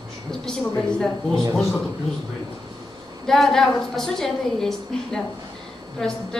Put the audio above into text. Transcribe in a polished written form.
Спасибо, Борис, да. По сколько-то плюс дельта. Да, вот по сути это и есть. Да. Просто, то